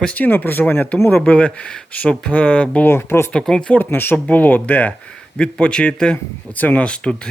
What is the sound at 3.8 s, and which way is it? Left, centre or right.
Speech, left.